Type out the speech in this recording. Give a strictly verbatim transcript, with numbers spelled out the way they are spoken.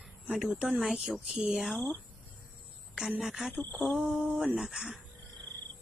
มาดูต้นไม้เขียวๆกันนะคะทุกคนนะคะ